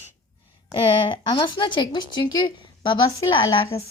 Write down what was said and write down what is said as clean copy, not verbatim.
Anasına çekmiş çünkü babasıyla alakası.